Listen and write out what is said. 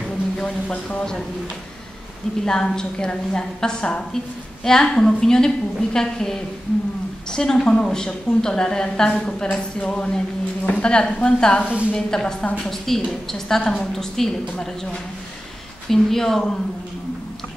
2 milioni e qualcosa di bilancio che era negli anni passati, e anche un'opinione pubblica che se non conosce appunto la realtà di cooperazione, di volontariato e quant'altro, diventa abbastanza ostile, c'è stata molto ostile come regione. Quindi io